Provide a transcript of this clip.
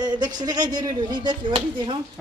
داكشي اللي غيديروا الوليدات لوالديهم.